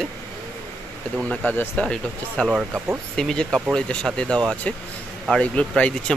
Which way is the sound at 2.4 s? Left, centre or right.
Centre.